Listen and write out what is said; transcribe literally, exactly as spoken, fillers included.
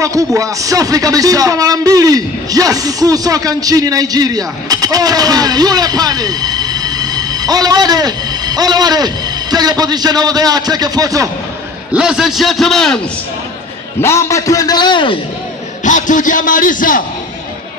Kubwa. Safi kabisa. Bingwa mara mbili Yes. ligi kuu soka nchini Nigeria. Ole wale yule pale. Olawale, Olawale, take the position over there, take a photo. Ladies and gentlemen, naomba tuendelee, hatujamaliza.